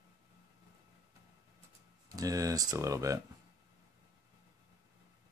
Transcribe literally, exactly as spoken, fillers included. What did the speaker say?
Just a little bit.